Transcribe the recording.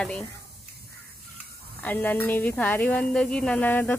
और नन्नी भी खा रही बंदों की, नन्ना ने तो।